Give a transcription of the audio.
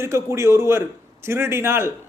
இருக்கக்கூடிய ஒருவர் திருடினால்.